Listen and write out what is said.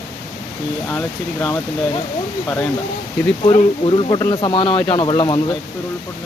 ഈ ആലച്ചേരി ഗ്രാമത്തിന്റെ കാര്യം പറയണ്ട. ഇതിപ്പോൾ ഒരു ഉരുൾപൊട്ടലിന് സമാനമായിട്ടാണോ വെള്ളം വന്നത്? ഇപ്പോൾ ഉരുൾപൊട്ടലിന്.